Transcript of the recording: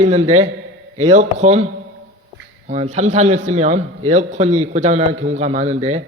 있는데 에어컨 한 3, 4년 쓰면 에어컨이 고장나는 경우가 많은데.